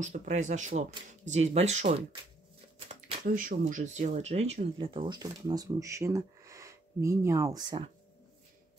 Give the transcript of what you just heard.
Что произошло здесь большой. Что еще может сделать женщина для того, чтобы у нас мужчина менялся?